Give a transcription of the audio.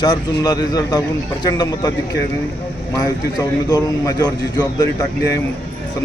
4 जूनला रिझल्ट लागून प्रचंड मताधिक्याने महायुतीचा उमेदवार म्हणून माझ्यावर जी जबाबदारी टाकली आहे.